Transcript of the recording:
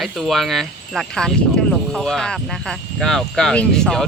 ตัวไง หลักฐานที่เจ้าหลงเข้าคาบนะคะ 99 วิ่ง อย่างนี้เดี๋ยว